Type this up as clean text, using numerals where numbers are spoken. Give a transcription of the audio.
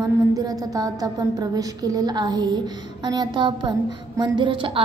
मंदिरात आता आपण प्रवेश केलेला आहे आणि आता आपण मंदिराच्या.